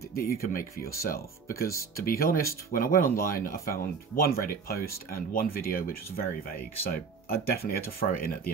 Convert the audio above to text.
that you can make for yourself. Because to be honest, when I went online, I found one Reddit post and one video which was very vague, so I definitely had to throw it in at the